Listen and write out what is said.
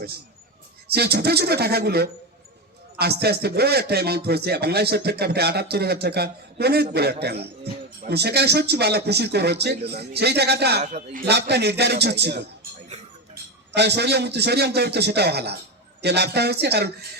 সেই ছোট ছোট টাকাগুলো আস্তে আস্তে বড় একটা অ্যামাউন্ট হয়েছে। বাংলাদেশের প্রেক্ষাপটে 78,000 টাকা অনেক বড় একটা অ্যামাউন্ট। সেখানে সবচেয়ে ভালো খুশির খবর হচ্ছে সেই টাকাটা লাভটা নির্ধারিত ছিল, তাই শরিয়া মুক্ত সেটাও হালাল যে লাভটা হয়েছে, কারণ।